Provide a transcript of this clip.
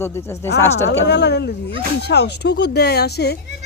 দৌড় দিতেছে, হাঁসটার কেমন। কি সাহস, ঠুকুর দেয় আসে।